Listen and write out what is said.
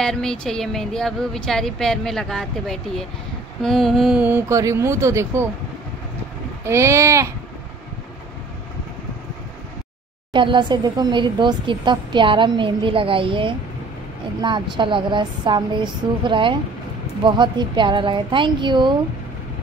पैर में ही चाहिए मेहंदी। अब वो बेचारी पैर में लगाते बैठी है, हूँ हूँ कर रही, मुँह तो देखो। ए अल्लाह से देखो मेरी दोस्त कितना प्यारा मेहंदी लगाई है, इतना अच्छा लग रहा है, सामने सूख रहा है, बहुत ही प्यारा लगा है। Thank you.